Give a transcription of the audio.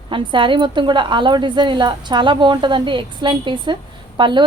And sari మొత్తం కూడా all over design ఇలా చాలా బాగుంటుందండి. Excellent piece. పళ్ళు.